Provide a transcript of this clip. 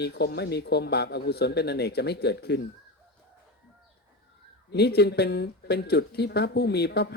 คมไม่มีคมบาปอกุศลเป็นอเนกจะไม่เกิดขึ้น นี้จึงเป็นจุดที่พระผู้มีพระ